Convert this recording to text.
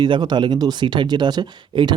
দেখো তাহলে কিন্তু সিট হাইট যেটা আছে 800।